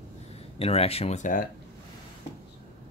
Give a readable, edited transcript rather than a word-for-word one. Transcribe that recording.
Interaction with that.